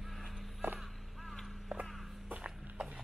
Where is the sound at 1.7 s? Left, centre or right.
Right.